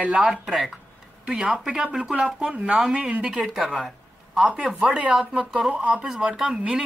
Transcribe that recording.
LR track. तो यहाँ पे क्या बिल्कुल आपको नाम ही इंडिकेट कर रहा है। आप ये वर्ड याद मत करो, आप इस वर्ड का मीनिंग।